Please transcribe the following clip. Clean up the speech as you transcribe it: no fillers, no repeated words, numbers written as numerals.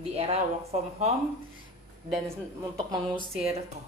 Di era work from home dan untuk mengusir.